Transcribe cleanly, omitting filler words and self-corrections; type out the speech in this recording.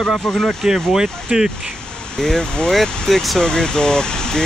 Einfach nur gewaltig. Gewaltig, sag ich da.